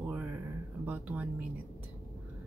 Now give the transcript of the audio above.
For about 1 minute.